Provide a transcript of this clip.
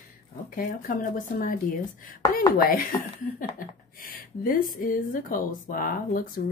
Okay, I'm coming up with some ideas. But anyway, this is the coleslaw. Looks